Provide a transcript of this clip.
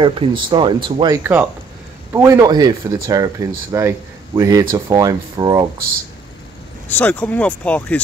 Terrapins starting to wake up. But we're not here for the terrapins today, we're here to find frogs. So Commonwealth Park is